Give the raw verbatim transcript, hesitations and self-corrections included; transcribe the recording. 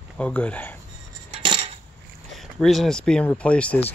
All good. Reason it's being replaced is